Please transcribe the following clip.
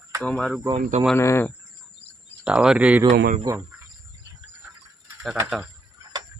તો અમારું ગામ તમને ટાવર રહી રહ્યું અમારું ગામ ટકાટક.